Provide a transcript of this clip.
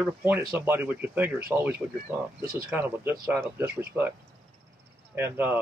Ever point at somebody with your finger, it's always with your thumb. This is kind of a sign of disrespect. And